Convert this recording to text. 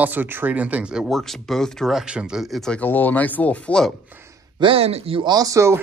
Also trade in things. It works both directions. It's like a little nice little flow. Then you also